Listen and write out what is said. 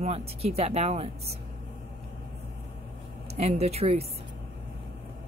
Want to keep that balance and the truth.